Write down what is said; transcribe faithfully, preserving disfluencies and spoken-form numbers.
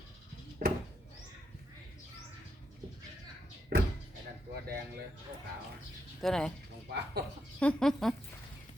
ไอ้นั่นตัวแดงเลยขาว ตัวไหน ๆลงเปล่า